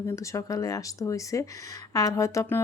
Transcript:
কিন্তু সকালে আসতে হয়েছে। আর হয়তো আপনারা